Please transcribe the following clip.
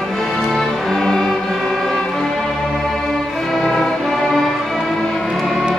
(no speech)